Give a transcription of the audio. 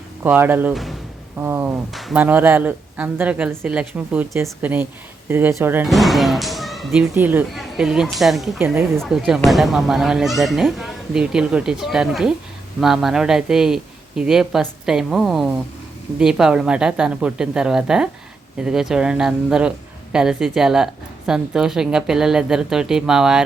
కోడలు, మనవరాలు అందరూ కలిసి లక్ష్మీ పూజ చేసుకుని, ఇదిగో చూడండి, దివిటీలు వెలిగించడానికి కిందకి తీసుకొచ్చామన్నమాట మా మనవళ్ళిద్దరిని దివిటీలు కొట్టించడానికి. మా మనవడైతే ఇదే ఫస్ట్ టైము దీపావళి అన్నమాట తను పుట్టిన తర్వాత. ఇదిగో చూడండి, అందరూ కలిసి చాలా సంతోషంగా పిల్లలిద్దరితోటి మా వారు.